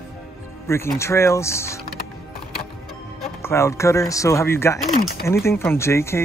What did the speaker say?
Breaking Trails, Cloud Cutter. So have you gotten anything from JK